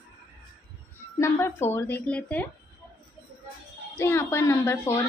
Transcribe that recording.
Number 4 देख लेते हैं। तो यहाँ पर नंबर 4।